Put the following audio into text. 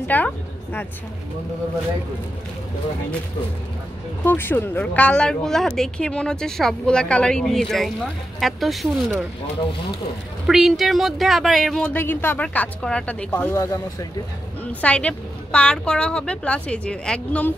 আচ্ছা, খুব সুন্দর কালারগুলা দেখে মনে হচ্ছে সবগুলা কালারই নিয়ে যায়, এত সুন্দর প্রিন্টের মধ্যে। আবার এর মধ্যে কিন্তু আবার কাজ করাটা দেখুন, সাইডে পার করা হবে, প্লাস এই যে একদম।